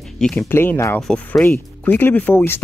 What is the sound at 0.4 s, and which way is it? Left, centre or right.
Speech, left.